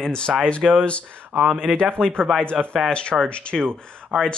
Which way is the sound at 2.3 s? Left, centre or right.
Centre.